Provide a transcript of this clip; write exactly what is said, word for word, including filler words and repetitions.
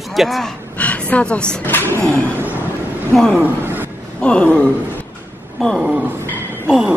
Kit Kat. C'est intense.